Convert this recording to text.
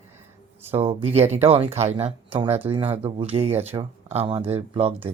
So বিরিয়ানিটাও আমি খাই না, তোমরা এতদিন হয়তো বুঝেই গেছো আমাদের ব্লগ দেখে।